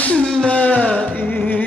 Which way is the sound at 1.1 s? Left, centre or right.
Left.